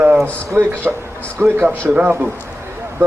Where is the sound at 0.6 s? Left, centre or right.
Right.